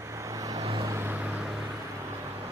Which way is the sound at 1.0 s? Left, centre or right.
Right.